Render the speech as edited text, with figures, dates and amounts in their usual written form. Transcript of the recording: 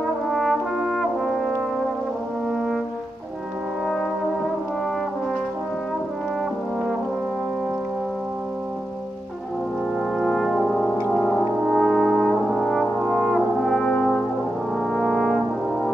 (no speech)